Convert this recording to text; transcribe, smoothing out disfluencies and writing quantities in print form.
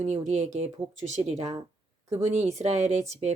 우리에게 복 주시리라. 그분이 이스라엘의 집에.